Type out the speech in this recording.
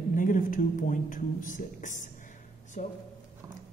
Negative 2.26. So.